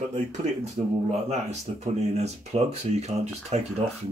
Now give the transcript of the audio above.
But they put it into the wall like that instead of putting it in as a plug, so you can't just take it off.